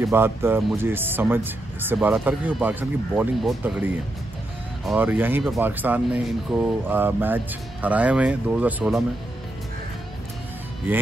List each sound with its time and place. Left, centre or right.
0.0 s speech: centre